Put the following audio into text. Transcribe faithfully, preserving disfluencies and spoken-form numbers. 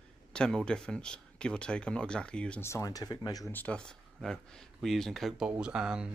ten mil difference, give or take. I'm not exactly using scientific measuring stuff. No, we're using Coke bottles and